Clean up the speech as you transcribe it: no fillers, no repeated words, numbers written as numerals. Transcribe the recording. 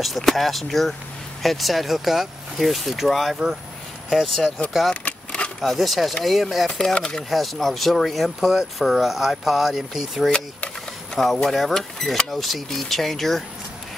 The passenger headset hookup. Here's the driver headset hookup. This has AM, FM, and then it has an auxiliary input for iPod, MP3, whatever. There's no CD changer.